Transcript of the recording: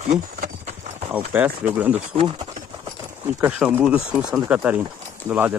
Aqui, Alpestre, Rio Grande do Sul, e Caxambu do Sul, Santa Catarina, do lado de